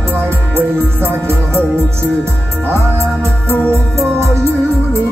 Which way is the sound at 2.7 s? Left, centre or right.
Right.